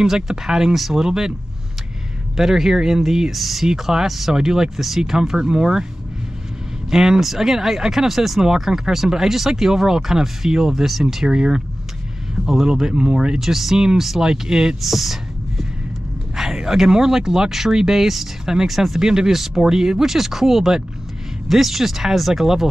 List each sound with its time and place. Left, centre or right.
0.0 s speech: centre
2.3 s speech: centre
6.9 s speech: centre
12.4 s speech: centre
12.9 s speech: right
13.4 s speech: centre
14.8 s a sound: centre
16.3 s speech: centre